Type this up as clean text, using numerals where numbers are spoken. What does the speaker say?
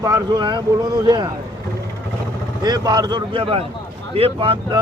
1200 હે બોલવાનું છે. એ 1200 રૂપિયા ભાઈ. એ 5 10.